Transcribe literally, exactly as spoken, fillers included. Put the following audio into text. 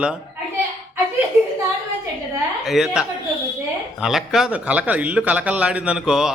అంటే అంటే నాడు మంచి కదా ఏ త- పట్టుకోకపోతే. అలా కాదు, కలక ఇల్లు కలకల్లాడింది అనుకో.